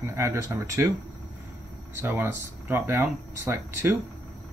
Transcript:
Address number 2. So I want to drop down, select 2.